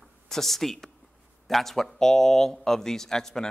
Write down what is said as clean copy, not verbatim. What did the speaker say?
to steep. That's what all of these exponential